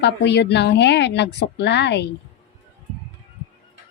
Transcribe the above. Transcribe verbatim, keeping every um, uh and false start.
Papuyod ng hair, nagsuklay.